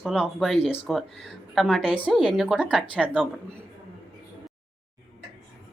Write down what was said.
Half boil చేసుకోవాలి. టమాటా వేసి ఇవన్నీ కూడా కట్ చేద్దాం ఇప్పుడు.